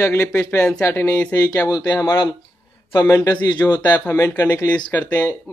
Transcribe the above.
अगले पेज पे एनसीईआरटी ने इसे ही क्या बोलते हैं, हमारा फर्मेंटर्स ईस्ट जो होता है फर्मेंट करने के लिए यूज करते हैं।